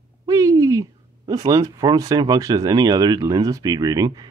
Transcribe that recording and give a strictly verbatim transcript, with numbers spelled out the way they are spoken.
Whee! This lens performs the same function as any other lens of speed reading.